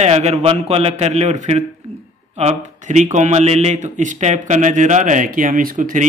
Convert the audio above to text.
अगर 1 को अलग कर ले और फिर आप 3 कॉमा ले ले तो इस टाइप का नजर आ रहा है कि हम इसको 3।